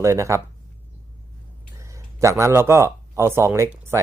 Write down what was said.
เลยนะครับ จากนั้นเราก็เอาซองเล็กใส่